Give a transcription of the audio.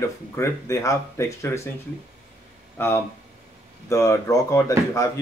Of grip they have, texture essentially. The drawcord that you have